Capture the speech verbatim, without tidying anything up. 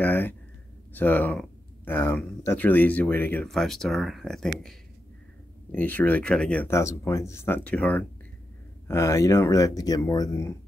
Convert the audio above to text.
Guy. So um, that's a really easy way to get a five star. I think you should really try to get a thousand points. It's not too hard. Uh, you don't really have to get more than